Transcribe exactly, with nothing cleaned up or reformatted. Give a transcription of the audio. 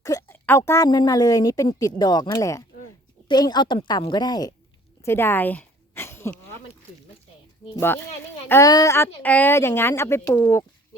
คือเอาก้านมันมาเลยนี่เป็นติดดอกนั่นแหละ ตัวเองเอาต่ำๆก็ได้เสียดาย อ๋อมันขึ้นมันแตกนี่ บ่ นี่ไงนี่ไง เออเอาเอออย่างนั้นเอาไปปลูก